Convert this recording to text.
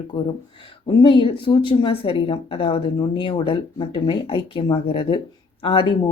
கூறும். உண்மையில் சூட்சும சரீரம், அதாவது நுண்ணிய உடல் மட்டுமே ஐக்கியமாகிறது. ஆதி.